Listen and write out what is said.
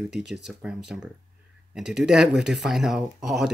Digits of Graham's number. And to do that, we have to find out all the